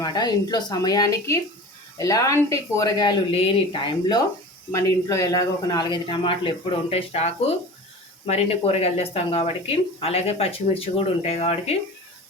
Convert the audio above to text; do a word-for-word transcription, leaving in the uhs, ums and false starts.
ఇంట్లో సమయానికి ఎలాంటి కూరగాయలు లేని టైంలో మన ఇంట్లో ఎలాగో ఒక నాలుగైదు టమాటాలు ఎప్పుడు ఉంటాయి స్టాకు, మరిన్ని కూరగాయలు తెస్తాం కాబట్టి, అలాగే పచ్చిమిర్చి కూడా ఉంటాయి కాబట్టి.